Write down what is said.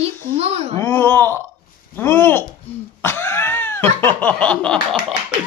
이 구멍을 우와! 우!